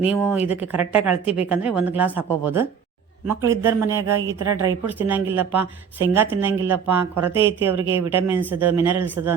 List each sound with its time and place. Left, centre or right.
0.0 s speech: centre